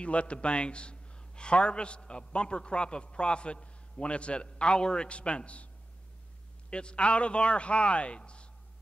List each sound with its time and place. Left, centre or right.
0.0 s a man's voice: left
6.7 s a man's voice: left